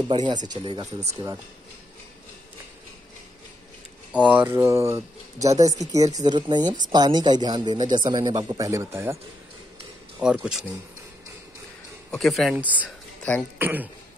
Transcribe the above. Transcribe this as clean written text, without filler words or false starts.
बढ़िया से चलेगा फिर उसके बाद। और ज़्यादा इसकी केयर की ज़रूरत नहीं है, बस पानी का ही ध्यान देना, जैसा मैंने आपको पहले बताया, और कुछ नहीं। Okay friends, thank.